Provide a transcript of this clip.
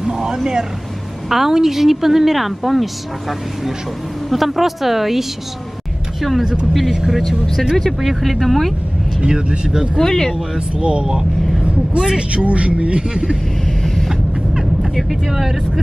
Номер. А у них же не по номерам, помнишь? А как их не шел? Ну там просто ищешь. Все, мы закупились, короче, в Абсолюте, поехали домой. Я для себя открыл новое слово. У Коли... Сычужный. Я хотела рассказать.